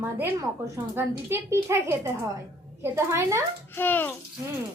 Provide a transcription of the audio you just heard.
আমাদের মকর সংক্রান্তিতে পিঠা খেতে হয়, খেতে হয় না? হ্যাঁ। হুম।